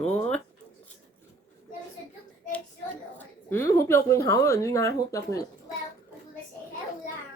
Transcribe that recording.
โอ้ย There is a duck next door. Hoep je ook niet houden, nu naar hoep je ook niet. Well, I'm gonna say hello.